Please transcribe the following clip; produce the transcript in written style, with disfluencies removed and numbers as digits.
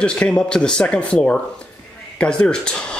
Just came up to the second floor. Guys, there's